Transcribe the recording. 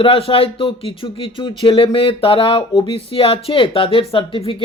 মাদ্রাসায় তো কিছু কিছু ছেলে মেয়ে তারা ওবিসি আছে, তাদের সার্টিফিকেট।